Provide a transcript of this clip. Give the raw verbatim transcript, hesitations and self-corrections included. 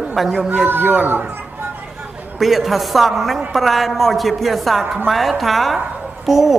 បានញោមញាតយល់ពាក្យថាសង្ឃហ្នឹងប្រែមកជាភាសាខ្មែរថាពួក។